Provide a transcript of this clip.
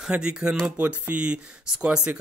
Adică nu pot fi scoase.